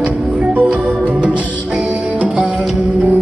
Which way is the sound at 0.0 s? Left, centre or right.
Right.